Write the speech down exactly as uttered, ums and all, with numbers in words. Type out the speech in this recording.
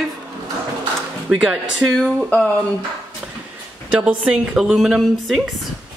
We got two um, double sink aluminum sinks.